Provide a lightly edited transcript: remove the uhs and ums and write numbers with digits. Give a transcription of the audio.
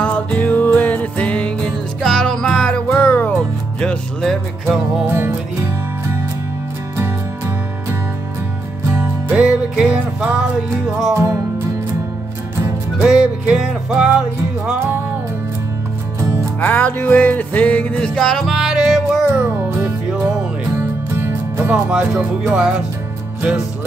I'll do anything in this God almighty world. Just let me come home with you. Baby, can I follow you home? Baby, can I follow you home? I'll do anything in this God almighty world if you'll only. Come on, maestro, move your ass. Just